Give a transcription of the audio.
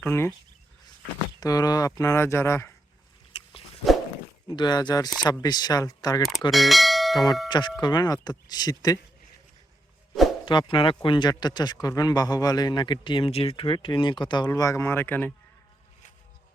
নিয়ে। তো আপনারা যারা 2026 সাল টার্গেট করে টমেটো চাষ করবেন, অর্থাৎ শীতে, তো আপনারা কোন জাতটা চাষ করবেন, বাহুবলী নাকি TM 028, এ নিয়ে কথা বলবো। আমার এখানে।